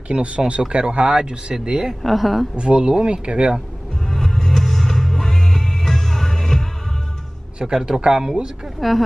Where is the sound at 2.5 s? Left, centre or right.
Right.